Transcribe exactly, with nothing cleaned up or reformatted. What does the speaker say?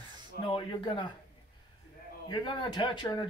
No, you're gonna, you're gonna attach your energy.